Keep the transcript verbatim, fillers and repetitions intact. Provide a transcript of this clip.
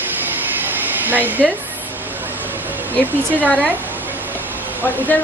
Like this. ये पीछे जा रहा है और इधर।